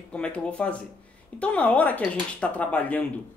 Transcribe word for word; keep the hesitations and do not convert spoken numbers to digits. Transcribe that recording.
Como é que eu vou fazer. Então, na hora que a gente está trabalhando.